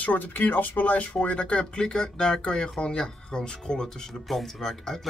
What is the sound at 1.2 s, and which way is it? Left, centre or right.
Speech, left.